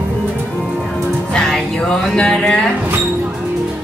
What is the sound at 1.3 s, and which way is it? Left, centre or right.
Music, centre.